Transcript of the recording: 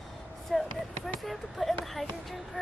So first we have to put in the hydrogen.